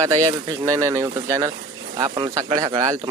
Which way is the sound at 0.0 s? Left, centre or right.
Centre.